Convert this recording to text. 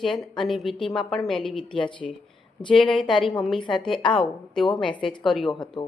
Chain અને વીંટીમાં પણ મેલી વિદ્યા છે, જે લઈ તારી મમ્મી સાથે આવ તેવો મેસેજ કર્યો હતો.